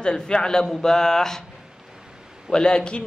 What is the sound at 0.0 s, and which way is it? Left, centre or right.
A man's voice, centre.